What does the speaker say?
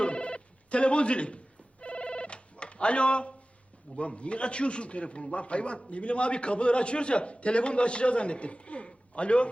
Telefon zili. Alo. Ulan niye açıyorsun telefonu lan hayvan? Ne bileyim abi, kapıları açıyoruz ya, telefonu da açacağız zannettim. Alo.